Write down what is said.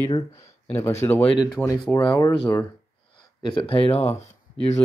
And if I should have waited 24 hours or if it paid off. Usually.